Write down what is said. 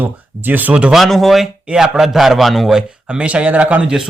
જે શોધવાનું હોય એ આપણે ધારવાનું હોય. હંમેશા યાદ રાખવાનું, જે.